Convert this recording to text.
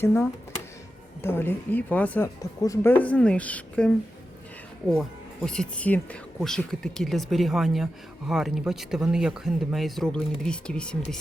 Ціна. Далі і ваза також без знижки. О, ось і ці кошики такі для зберігання гарні. Бачите, вони як хендмейд зроблені, 280.